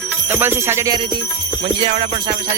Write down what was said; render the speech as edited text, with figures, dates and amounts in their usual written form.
તબલસી સાજડિયારીથી, મંજીરાવાળા પણ.